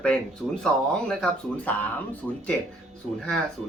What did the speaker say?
เป็น 02 นะครับ 03 07 05